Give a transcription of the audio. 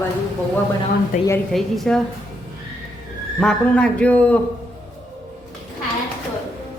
બાજુ પૌવા બનાવવાની તૈયારી થઈ ગઈ છે. માપનું નાખજો.